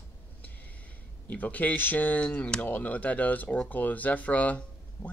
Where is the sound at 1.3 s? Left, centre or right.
Left.